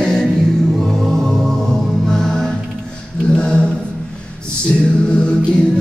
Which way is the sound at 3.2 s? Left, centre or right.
Centre.